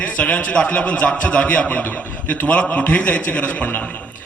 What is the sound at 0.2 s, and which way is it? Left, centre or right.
A man's voice, left.